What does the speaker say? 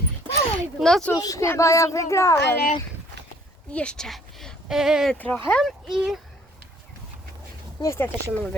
No cóż, chyba ja wygrałem. Ale jeszcze trochę i niestety Szymon.